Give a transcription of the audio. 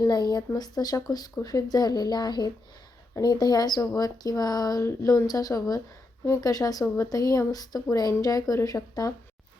नाही आहेत, मस्त अशा खुसखुशीत झालेल्या आहेत. आणि दह्यासोबत किंवा लोणच्यासोबत तुम्ही कशासोबतही या मस्त पुऱ्या एन्जॉय करू शकता.